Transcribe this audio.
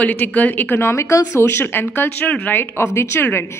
Political, economical, social and cultural right of the children.